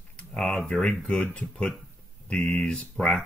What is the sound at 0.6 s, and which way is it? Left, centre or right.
Speech, left.